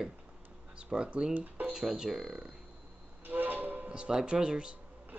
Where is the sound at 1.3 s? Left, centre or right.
Right.